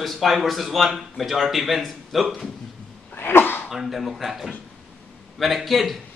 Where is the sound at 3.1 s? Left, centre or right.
Left.